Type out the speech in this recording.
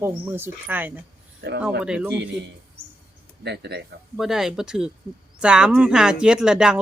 ค้งมือสุดท้ายนะ แต่ว่า เอาบ่ได้ลงคลิป งวดเมื่อกี้นี่ได้ตัวใดครับ บ่ได้บ่ถือ357ละดัง